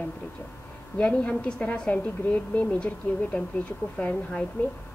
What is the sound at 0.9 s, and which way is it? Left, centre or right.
A woman's voice, centre.